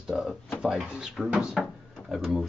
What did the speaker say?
5 screws. I've removed.